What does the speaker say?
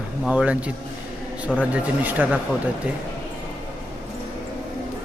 मावळ्यांची स्वराज्याची निष्ठा दाखवतात ते.